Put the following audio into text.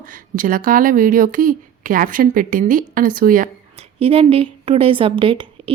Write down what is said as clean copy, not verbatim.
జలకాల వీడియోకి క్యాప్షన్ పెట్టింది అనసూయ. ఇదండి టుడేస్ అప్డేట్.